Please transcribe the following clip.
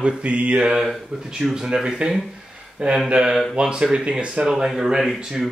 With the tubes and everything. And once everything is settled and you're ready to